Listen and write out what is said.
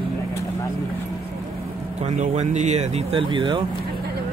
Cuando Wendy edite el video.